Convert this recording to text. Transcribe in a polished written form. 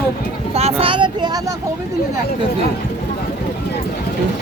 চাচারে টেহারা ছবি তুলে দেখতেছে।